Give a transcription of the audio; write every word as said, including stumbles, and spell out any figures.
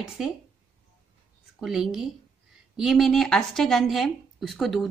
से इसको लेंगे। ये मैंने अष्टगंध है उसको दूध।